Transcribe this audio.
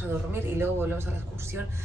A dormir y luego volvemos a la excursión.